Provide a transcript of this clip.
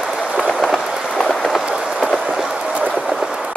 (no speech)